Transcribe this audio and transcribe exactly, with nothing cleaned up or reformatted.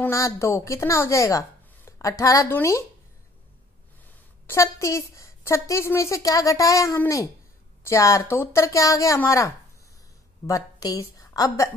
गुणा दो कितना हो जाएगा? अठारह दूनी छत्तीस, छत्तीस में से क्या घटाया हमने? चार, तो उत्तर क्या आ गया हमारा? बत्तीस। अब।